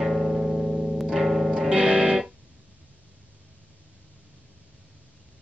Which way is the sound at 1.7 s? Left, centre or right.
Right.